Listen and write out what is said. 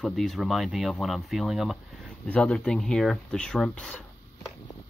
What these remind me of when I'm feeling them. This other thing here, the shrimps.